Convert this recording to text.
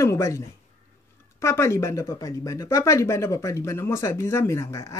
Mobali na ye, papa libanda, papa libanda, papa libanda, papa libanda. Mwasi abi: "Nzambe na ngai."